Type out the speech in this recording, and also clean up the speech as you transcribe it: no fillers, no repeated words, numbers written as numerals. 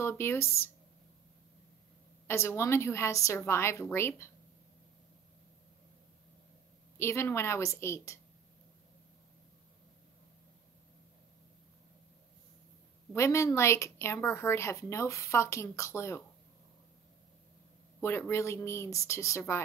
Abuse, as a woman who has survived rape, even when I was 8. Women like Amber Heard have no fucking clue what it really means to survive.